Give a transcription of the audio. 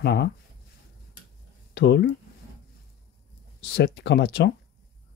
하나, 둘, 셋 감았죠?